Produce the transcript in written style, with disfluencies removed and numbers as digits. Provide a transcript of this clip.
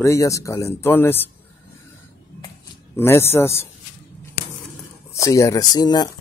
Sombrillas, calentones, mesas, silla de resina.